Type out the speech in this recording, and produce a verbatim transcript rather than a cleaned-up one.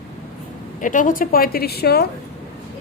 এটা হচ্ছে পঁয়ত্রিশশো।